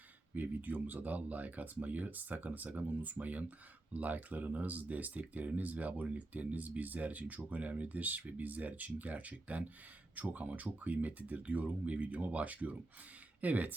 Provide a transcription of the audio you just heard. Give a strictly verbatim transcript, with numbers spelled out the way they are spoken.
Ve videomuza da like atmayı sakın sakın unutmayın. Like'larınız, destekleriniz ve abonelikleriniz bizler için çok önemlidir ve bizler için gerçekten çok ama çok kıymetlidir diyorum ve videoma başlıyorum. Evet.